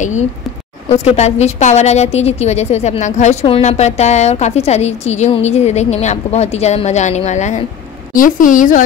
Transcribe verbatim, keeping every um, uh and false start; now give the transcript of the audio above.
उसके पास wish power आ जाती है, जिसकी वजह से उसे अपना घर छोड़ना पड़ता है और काफ़ी सारी चीज़ें होंगी जिसे देखने में आपको बहुत ही ज़्यादा मज़ा आने वाला है। ये सीरीज़।